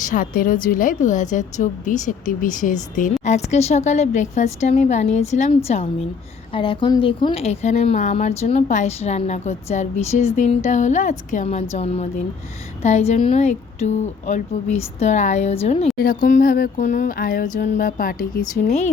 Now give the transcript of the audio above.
17 জুলাই 2024 একটি বিশেষ দিন। আজকে সকালে ব্রেকফাস্টে আমি বানিয়েছিলাম চাউমিন, আর এখন দেখুন এখানে মা আমার জন্য পায়েস রান্না করছে। আর বিশেষ দিনটা হলো আজকে আমার জন্মদিন, তাই জন্য একটু অল্প বিস্তর আয়োজন। এরকমভাবে কোনো আয়োজন বা পার্টি কিছু নেই।